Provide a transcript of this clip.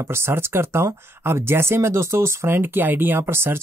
पर सर्च करता हूँ। अब जैसे मैं दोस्तों उस फ्रेंड की आईडी यहाँ पर सर्च